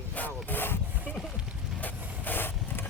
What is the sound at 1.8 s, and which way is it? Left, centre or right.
Vehicle, left.